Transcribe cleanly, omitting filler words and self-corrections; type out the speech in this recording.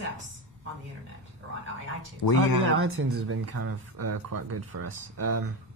On the internet or on iTunes? Yeah, iTunes has been kind of quite good for us.